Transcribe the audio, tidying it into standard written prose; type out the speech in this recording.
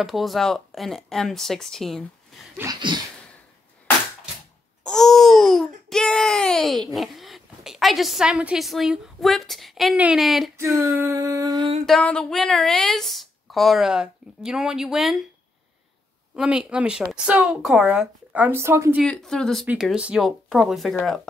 Pulls out an M16. Oh, dang! I just simultaneously whipped and nained. Now the winner is Kara. You know what you win? Let me show you. So, Kara, I'm just talking to you through the speakers. You'll probably figure out.